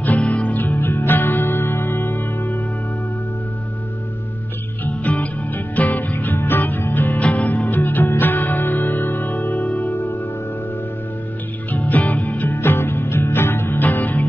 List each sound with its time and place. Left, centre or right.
0.2 s music: left
4.8 s music: left
11.7 s music: left
12.5 s music: left